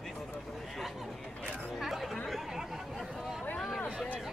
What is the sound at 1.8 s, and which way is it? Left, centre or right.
Chatter, centre.